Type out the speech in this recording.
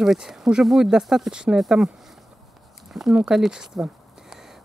Уже будет достаточное там, ну, количество.